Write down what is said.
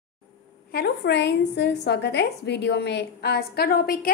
Hello friends, स्वागत है इस वीडियो में। आज का टॉपिक है।